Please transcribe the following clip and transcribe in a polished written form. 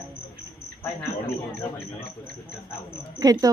ไปหา ขอลูก เคยโต